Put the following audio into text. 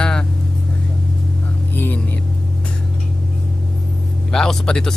Ang init. Diba? Uso pa dito.